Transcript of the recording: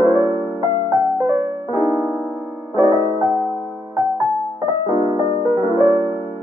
(no speech)